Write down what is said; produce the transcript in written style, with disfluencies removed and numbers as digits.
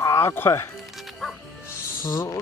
块，4。